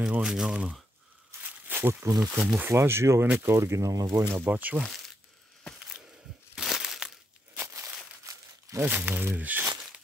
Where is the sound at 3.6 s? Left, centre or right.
Right.